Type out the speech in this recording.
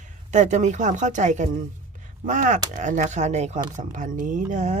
แต่จะมีความเข้าใจกัน มากนะคะในความสัมพันธ์นี้นะ